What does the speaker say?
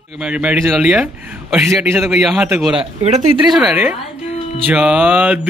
Medicine डाल लिया और इसका टी शर्ट तो यहाँ तक हो रहा है। बेटा तो इतनी सुना रे जादू।